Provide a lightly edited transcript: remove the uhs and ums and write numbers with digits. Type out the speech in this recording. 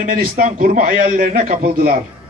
Ermenistan kurma hayallerine kapıldılar.